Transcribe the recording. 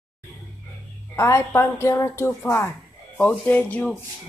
I Gamer 25. How did you?